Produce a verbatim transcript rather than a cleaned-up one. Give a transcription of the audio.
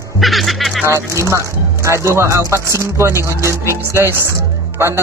At lima, ah, duha, ah, upat singko ning onion rings guys. Kuan.